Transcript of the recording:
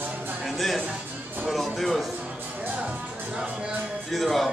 And then what I'll do is either I'll